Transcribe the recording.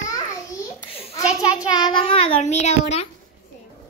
Cha, cha, cha, vamos a dormir ahora.